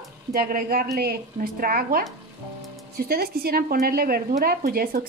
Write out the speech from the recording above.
De agregarle nuestra agua. Si ustedes quisieran ponerle verdura, pues ya es